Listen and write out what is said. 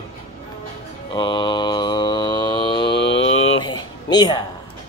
Mija.